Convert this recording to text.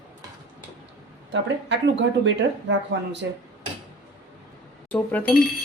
તો આપણે આટલું ઘાટું બેટર રાખવાનું છે. સૌ પ્રથમ.